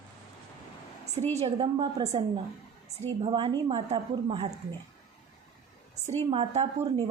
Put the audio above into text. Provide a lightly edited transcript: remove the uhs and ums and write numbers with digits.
Shri Jagdamba Prasanna Shri Bhavani Matapur Mahatmya. Shri Matapur.